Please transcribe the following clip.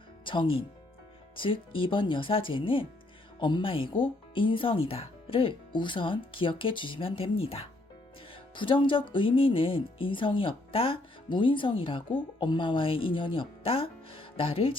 정인, 즉 이번 여사제는 엄마이고 인성이다를 우선 기억해 주시면 됩니다. 부정적 의미는 인성이 없다, 무인성이라고 엄마와의 인연이 없다, 나를